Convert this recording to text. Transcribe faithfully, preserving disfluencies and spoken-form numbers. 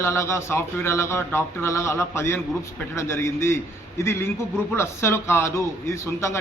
అలాగా, సాఫ్ట్వేర్ అలాగా, డాక్టర్ అలాగా, అలా పదిహేను గ్రూప్స్ పెట్టడం జరిగింది. ఇది లింకు గ్రూపులు అస్సలు కాదు. ఇది సొంతంగా.